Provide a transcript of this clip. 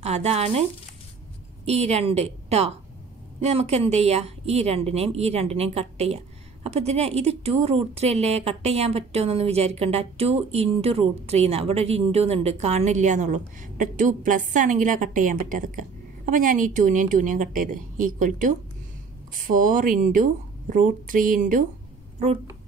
അതാണ് ഈ രണ്ട് കേട്ടോ. ഇനി നമുക്ക് എന്ത് ചെയ്യാം? ഈ രണ്ടിനെയും ഈ രണ്ടിനെയും കട്ട് ചെയ്യാം. അപ്പോൾ ഇത് 2 √3 അല്ലേ, കട്ട് ചെയ്യാൻ പറ്റുമോന്നൊന്നും വിചാരിക്കണ്ട. 2 ഇൻറ്റു √3 എന്നാ. ഇവിടെ ഒരു ഇൻറ്റു എന്നുണ്ട്, കാണില്ല എന്നുള്ളൂ. ഇവിടെ 2 പ്ലസ് ആണെങ്കിലാണ് കട്ട് ചെയ്യാൻ പറ്റാതൊക്കെ. അപ്പോൾ ഞാൻ ഈ ടൂനെയും ടൂനെയും കട്ട് ചെയ്ത് equal to 4 into √3 into root.